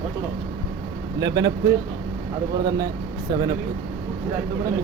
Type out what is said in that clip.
ലെബനപ്പ്, അതുപോലെ തന്നെ സെവനപ്പ്, രണ്ടും കൂടെ.